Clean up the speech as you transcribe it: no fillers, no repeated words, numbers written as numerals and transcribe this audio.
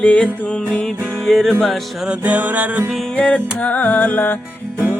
তুমি বিয়ের বাসর দেওরার বিয়ের থালা।